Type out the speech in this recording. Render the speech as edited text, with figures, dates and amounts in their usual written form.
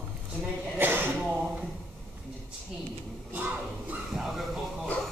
To make it a little bit more entertaining for the world. I'll go call.